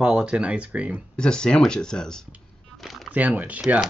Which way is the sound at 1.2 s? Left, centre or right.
Centre.